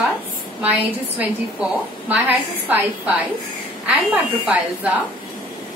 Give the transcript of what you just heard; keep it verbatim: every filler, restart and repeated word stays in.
My age is twenty-four, my height is five five, and my profiles are.